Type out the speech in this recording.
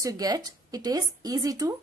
You get, it is easy to